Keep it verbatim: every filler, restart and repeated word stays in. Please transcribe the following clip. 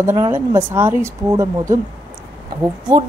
அதனால் நம்ம சாரீஸ் போடும் போது ஒவ்வொன்றும்.